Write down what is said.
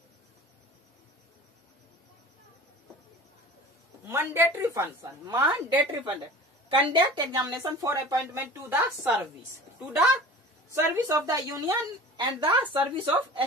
Mandatory function, mandatory function. Conduct examination for appointment to the service of the union and the service of